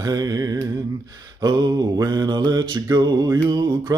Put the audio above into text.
Hand. Oh, when I let you go, you'll cry.